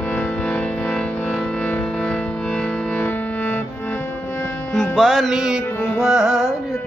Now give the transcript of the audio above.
बानी कुंवार।